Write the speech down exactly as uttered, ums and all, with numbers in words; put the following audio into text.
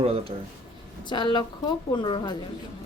হাজার টাকা। চার লক্ষ পনেরো হাজার।